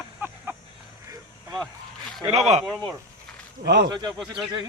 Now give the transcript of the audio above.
আমাৰ কেনেকুৱা? মৰমৰ ভাল। শইকীয়া উপস্থিত হৈছেহি।